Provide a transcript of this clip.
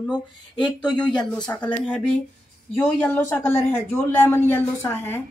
दोनों। एक तो यो येलो सा कलर है बे, यो येलो सा कलर है, जो लेमन येलो सा है।